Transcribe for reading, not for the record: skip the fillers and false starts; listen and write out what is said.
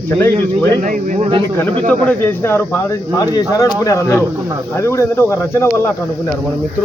చెన్నైకి తీసుకుపోయి దీన్ని కనిపించకుండా చేసినారు, పాడు చేసినారు అనుకున్నారు అందరూ. అది కూడా ఏంటంటే ఒక రచన వల్ల అట్లా అనుకున్నారు మన మిత్రులు.